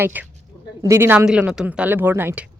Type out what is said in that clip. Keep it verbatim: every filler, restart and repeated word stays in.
দিদি নাম দিল নতুন, তাহলে ভোর নাইট।